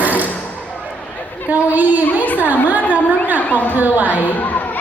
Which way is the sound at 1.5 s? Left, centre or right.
Right.